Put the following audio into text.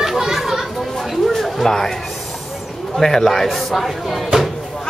Nice，咩係 nice？